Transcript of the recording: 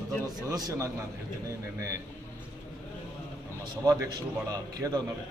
ಸದಸ್ಯನಾಗಿ ನಾನು ಹೇಳ್ತೀನಿ, ನಿನ್ನೆ ನಮ್ಮ ಸಭಾಧ್ಯಕ್ಷರು ಭಾಳ ಖೇದವನ್ನು.